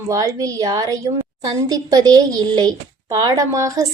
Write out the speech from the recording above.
வாழ்வில் யாரையும் சந்திப்பதே இல்லை. பாடமாக.